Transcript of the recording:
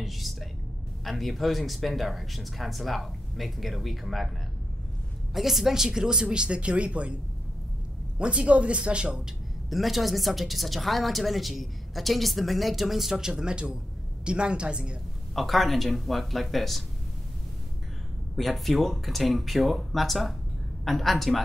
Energy state, and the opposing spin directions cancel out, making it a weaker magnet. I guess eventually you could also reach the Curie point. Once you go over this threshold, the metal has been subject to such a high amount of energy that changes the magnetic domain structure of the metal, demagnetizing it. Our current engine worked like this. We had fuel containing pure matter and antimatter.